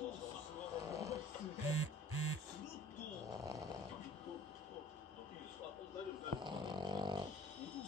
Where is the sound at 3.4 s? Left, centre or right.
Centre.